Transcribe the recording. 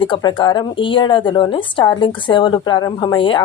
ప్రకారం ఈ ఏడాదిలోనే స్టార్లింక్ సేవలు ప్రారంభమయ్యే.